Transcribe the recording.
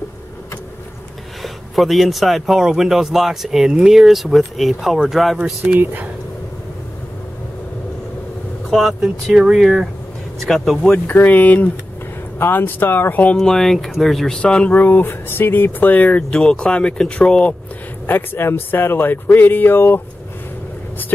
For the inside, power windows, locks, and mirrors with a power driver's seat. Cloth interior. It's got the wood grain, OnStar, HomeLink. There's your sunroof, CD player, dual climate control, XM satellite radio,